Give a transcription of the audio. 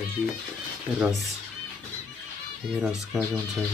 जी रस, ये रस का जो सा।